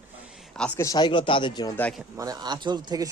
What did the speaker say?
আজকের শাড়িগুলো তাদের জন্য। দেখেন, মানে আঁচল থেকে।